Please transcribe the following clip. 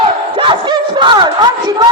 Justice for.